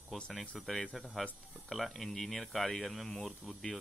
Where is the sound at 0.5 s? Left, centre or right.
Centre.